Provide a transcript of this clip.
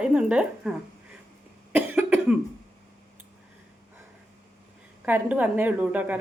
പറയുന്നുണ്ട്. ആ, കറണ്ട് വന്നേ ഉള്ളൂ കേട്ടോ.